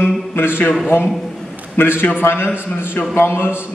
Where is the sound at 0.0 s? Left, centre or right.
Left.